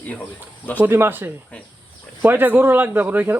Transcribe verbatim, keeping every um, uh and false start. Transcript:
ই হবে। প্রতি মাসে? হ্যাঁ। কয়টা গরু লাগবে আপনার ওইখানে?